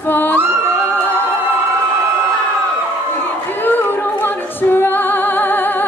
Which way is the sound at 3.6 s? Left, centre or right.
Left.